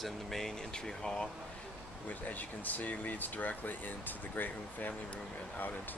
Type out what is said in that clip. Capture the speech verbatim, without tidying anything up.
In the main entry hall, which, as you can see, leads directly into the great room, family room, and out into